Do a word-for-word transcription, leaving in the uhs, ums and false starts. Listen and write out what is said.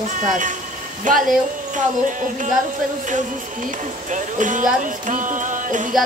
Gostado. Valeu, falou, obrigado pelos seus inscritos, obrigado inscrito, obrigado.